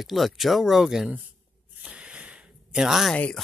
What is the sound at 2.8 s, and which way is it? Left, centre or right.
Speech, centre.